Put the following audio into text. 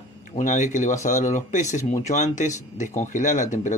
Una vez que le vas a dar a los peces, mucho antes, descongelar la temperatura.